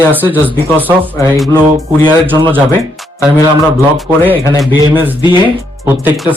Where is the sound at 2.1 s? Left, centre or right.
Centre.